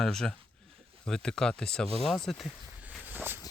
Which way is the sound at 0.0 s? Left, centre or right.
Centre.